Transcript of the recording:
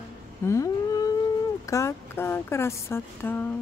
Какая красота!